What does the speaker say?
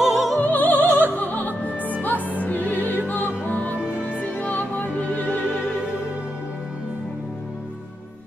Спасибо вам, друзья мои.